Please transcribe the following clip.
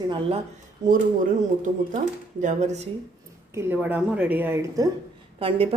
நல்லா முறு முறுன்னு முத்து முத்தாக ஜவ்வரிசி கிள்ளி வடாமல் ரெடி ஆகிடுது. கண்டிப்பாக.